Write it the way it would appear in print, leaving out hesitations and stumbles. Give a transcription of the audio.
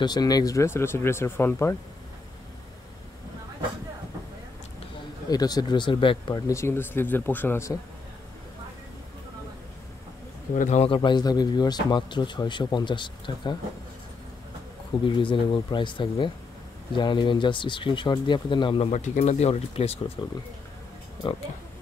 এটা হচ্ছে next dress, এটা হচ্ছে ড্রেসের ফ্রন্ট পার্ট, এটা হচ্ছে ড্রেসের ব্যাক পার্ট, নিচে কিন্তু স্লিভসের পোর্শন আছে। এবারে ধামাকার প্রাইস থাকবে ভিউয়ার্স মাত্র 650 টাকা, খুবই রিজনেবল প্রাইস থাকবে। যারা নেবেন জাস্ট স্ক্রিনশট দিয়ে আপনাদের নাম, নাম্বার, ঠিকানা দিয়ে অলরেডি প্লেস করে ফেলবেন। ওকে।